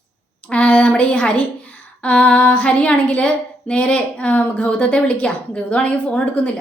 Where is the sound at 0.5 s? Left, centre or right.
Left.